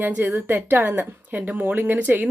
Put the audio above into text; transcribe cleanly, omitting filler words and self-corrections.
ഞാൻ ചെയ്തത് തെറ്റാണെന്ന്. എന്റെ മോളിങ്ങനെ ചെയ്യുന്ന.